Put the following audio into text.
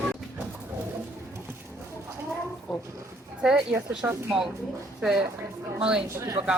Це, якщо що, small. Це маленька, типу.